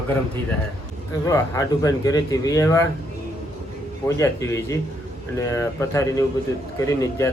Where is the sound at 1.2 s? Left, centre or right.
Centre.